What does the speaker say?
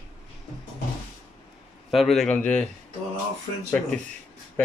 তারপরে দেখলাম যে তখন আমার ফ্রেন্ড ছিল। প্র্যাকটিস।